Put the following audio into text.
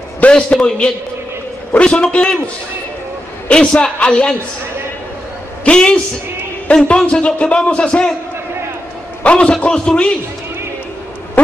De este movimiento. Por eso no queremos esa alianza. ¿Qué es entonces lo que vamos a hacer? Vamos a construir.